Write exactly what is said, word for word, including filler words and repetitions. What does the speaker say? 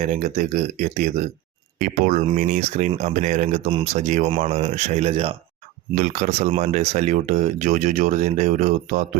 രംഗത്തേക്ക് എത്തിയത്. ഇപ്പോൾ മിനി സ്ക്രീൻ അഭിനയ രംഗത്തും സജീവമാണ് ശൈലജ. ദുൽഖർ സൽമാന്റെ സല്യൂട്ട്, ജോജു ജോർജിന്റെ ഒരു.